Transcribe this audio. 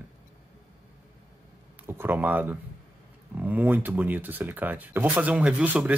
O cromado. Muito bonito esse alicate. Eu vou fazer um review sobre